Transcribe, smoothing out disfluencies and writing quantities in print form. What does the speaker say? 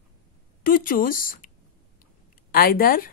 To choose either.